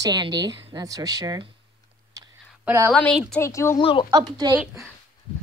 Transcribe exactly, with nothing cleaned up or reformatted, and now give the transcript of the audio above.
Sandy, that's for sure. But uh, let me take you a little update.